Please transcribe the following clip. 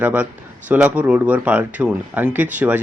हैदराबाद सोलापूर रोडवर पाळत ठेवून अंकित शिवाजी.